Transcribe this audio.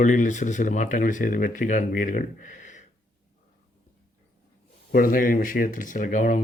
தொழிலில் சிறு சிறு மாற்றங்களை செய்து வெற்றி காண்பீர்கள். குழந்தைகளின் விஷயத்தில் சில கவனம்.